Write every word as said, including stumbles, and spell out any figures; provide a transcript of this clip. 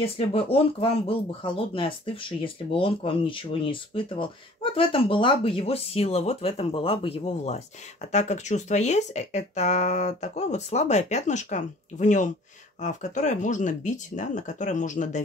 Если бы он к вам был бы холодный, остывший, если бы он к вам ничего не испытывал, вот в этом была бы его сила, вот в этом была бы его власть. А так как чувство есть, это такое вот слабое пятнышко в нем, в которое можно бить, да, на которое можно давить.